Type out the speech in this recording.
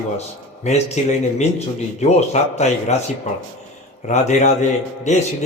દિવસ મેષથી લઈને મીન સુધી જો સાપ્તાહિક રાશિફળ. રાધે રાધે. દેશ.